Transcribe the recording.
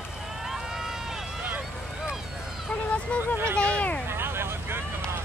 Cody, let's move over there.